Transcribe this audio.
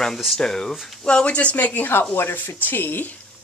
Around the stove. Well, we're just making hot water for tea.